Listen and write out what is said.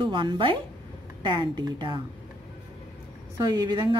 1 by tan theta. So ఈ విధంగా.